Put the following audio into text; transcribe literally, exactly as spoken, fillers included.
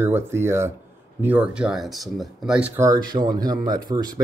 With the uh, New York Giants, and a nice card showing him at first base.